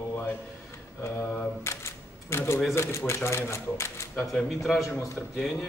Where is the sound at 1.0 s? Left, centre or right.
Left.